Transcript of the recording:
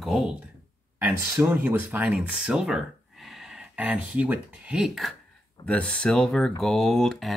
Gold. And soon he was finding silver. And he would take the silver, gold, and